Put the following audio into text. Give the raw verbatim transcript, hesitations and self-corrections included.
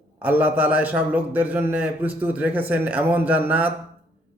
আল্লাহ তাআলা এসব লোকদের জন্য প্রস্তুত রেখেছেন এমন জান্নাত।